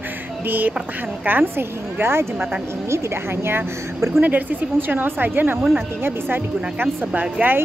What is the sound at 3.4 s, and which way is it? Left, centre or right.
Speech, right.